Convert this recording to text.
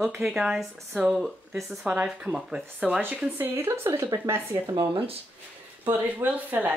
Okay guys, so this is what I've come up with. So as you can see, it looks a little bit messy at the moment, but it will fill out.